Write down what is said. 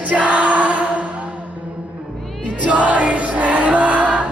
І то ж неба.